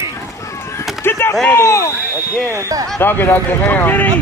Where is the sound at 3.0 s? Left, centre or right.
Left.